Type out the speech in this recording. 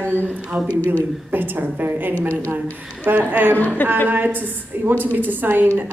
I'll be really bitter any minute now. But and he wanted me to sign.